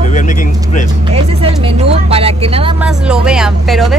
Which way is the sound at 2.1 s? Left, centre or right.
Centre.